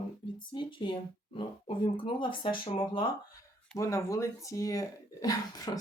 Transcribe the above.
Відсвічує. Ну, увімкнула все, що могла, бо на вулиці.